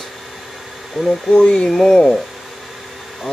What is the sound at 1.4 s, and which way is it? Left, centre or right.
Speech, centre.